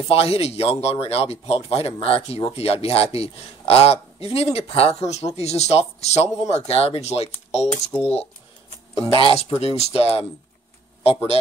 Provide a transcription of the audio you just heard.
If I hit a young gun right now, I'd be pumped. If I hit a marquee rookie, I'd be happy. You can even get Parkhurst rookies and stuff. Some of them are garbage, like old school, mass-produced Upper Deck.